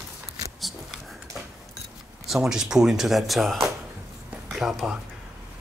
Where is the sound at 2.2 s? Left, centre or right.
Centre.